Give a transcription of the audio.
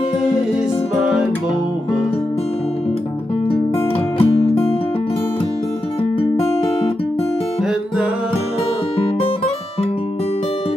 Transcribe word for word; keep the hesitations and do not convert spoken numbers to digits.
Is my moment. And now.